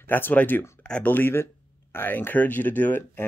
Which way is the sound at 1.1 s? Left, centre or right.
Left.